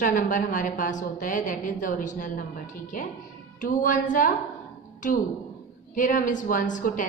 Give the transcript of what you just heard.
Number हमारे पास होता है, that is the original number, ठीक है। 2 1 ज़ा 2, फिर हम इस वंस को 10।